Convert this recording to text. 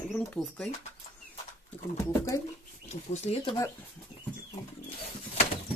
Грунтовкой. И после этого.